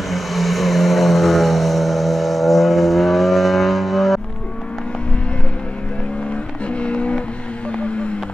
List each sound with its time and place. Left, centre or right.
0.1 s vehicle: centre
6.7 s music: left